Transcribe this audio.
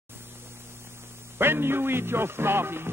When you eat your Smarties,